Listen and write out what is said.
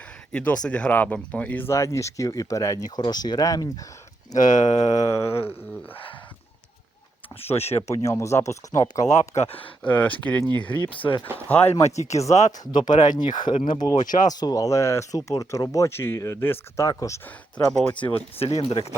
І досить грамотно. І задній шків, і передній. Хороший ремінь. Що ще по ньому? Запуск, кнопка, лапка, шкіряні гріпси. Гальма тільки зад, до передніх не було часу, але супорт робочий, диск також. Треба оці от циліндрик.